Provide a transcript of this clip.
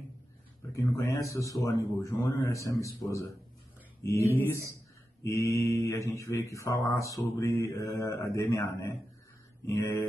Para quem não conhece, eu sou Aníbal Júnior, essa é a minha esposa Iris, e a gente veio aqui falar sobre a DNA, né?